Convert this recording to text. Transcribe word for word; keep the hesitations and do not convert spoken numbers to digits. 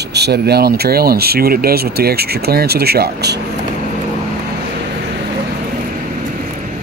Set it down on the trail and see what it does with the extra clearance of the shocks.